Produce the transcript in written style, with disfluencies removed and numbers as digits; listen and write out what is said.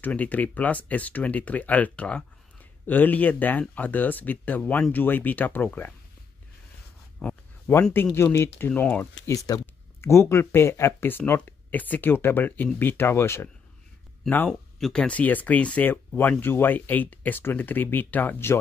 S23 Plus, S23 Ultra earlier than others with the OneUI beta program. One thing you need to note is the Google Pay app is not executable in beta version. Now you can see a screen save OneUI 8 S23 beta join.